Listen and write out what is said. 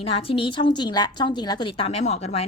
นะคะทีนี้ช่องจริงและช่องจริงแล้วกดติดตามแม่หมอกันไว้